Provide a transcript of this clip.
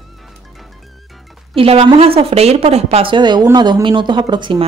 Y la vamos a sofreír por espacio de 1 o 2 minutos aproximadamente.